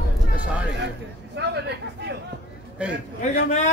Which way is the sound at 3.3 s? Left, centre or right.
Left.